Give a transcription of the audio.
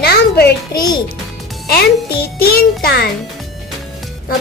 Number 3. Empty tin can.